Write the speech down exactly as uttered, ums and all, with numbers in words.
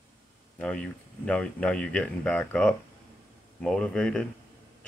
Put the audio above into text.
Now you now now you're getting back up, motivated.